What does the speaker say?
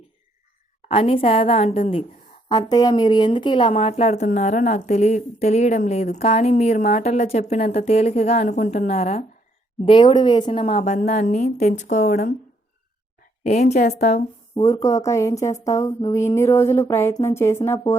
అని శారద అంటుంది. అత్తయ్య, మీరు ఎందుకు ఇలా మాట్లాడుతున్నారో నాకు తెలియడం లేదు. కానీ మీరు మాటల్లో చెప్పినంత తేలికగా అనుకుంటున్నారా దేవుడు వేసిన మా బంధాన్ని తెంచుకోవడం? ఏం చేస్తావు? ఊరుకోక ఏం చేస్తావు? నువ్వు ఇన్ని రోజులు ప్రయత్నం చేసినా.